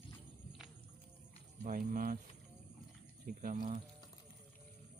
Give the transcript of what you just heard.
বাইম মাছ, Chikara মাছ।